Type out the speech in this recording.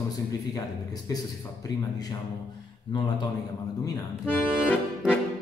Sono semplificate perché spesso si fa prima, diciamo, non la tonica ma la dominante.